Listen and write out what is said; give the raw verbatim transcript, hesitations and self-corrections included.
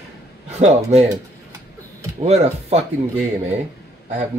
Oh man. What a fucking game, eh? I have